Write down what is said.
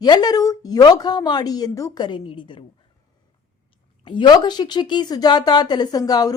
ಎಲ್ಲರೂ ಯೋಗ ಮಾಡಿ ಎಂದು ಕರೆ ನೀಡಿದರು. ಯೋಗ ಶಿಕ್ಷಕಿ ಸುಜಾತಾ ತೆಲಸಂಗ ಅವರು.